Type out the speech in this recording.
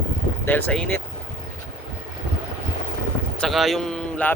Dahil sa init. Tsaka yung labi.